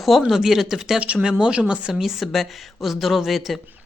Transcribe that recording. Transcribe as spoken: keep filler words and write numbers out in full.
Духовно вірити в те, що ми можемо самі себе оздоровити.